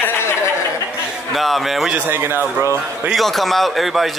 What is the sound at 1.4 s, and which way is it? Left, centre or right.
Speech, centre.